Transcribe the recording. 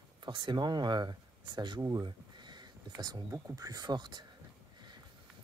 Forcément, ça joue de façon beaucoup plus forte.